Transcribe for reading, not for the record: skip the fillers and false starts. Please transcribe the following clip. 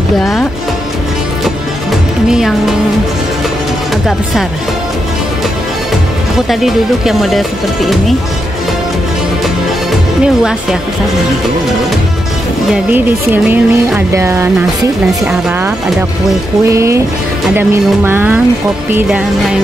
Juga ini yang agak besar. Aku tadi duduk yang model seperti ini. Ini luas ya ke sana. Jadi di sini nih ada nasi, nasi Arab, ada kue-kue, ada minuman, kopi dan lain.